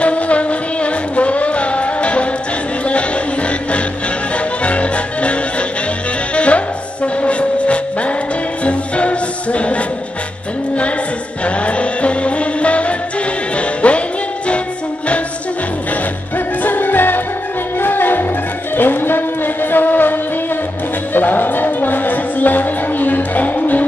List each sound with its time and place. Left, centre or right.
0.0 s music: left
11.4 s music: left
16.3 s music: left